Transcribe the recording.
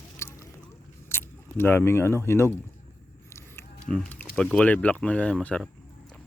Daming ano, hinog. Pag kulay black na ganyan, masarap.